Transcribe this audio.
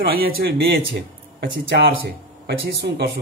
અહીંયા છે 2 છે, પછી 4 છે, પછી શું કરશું?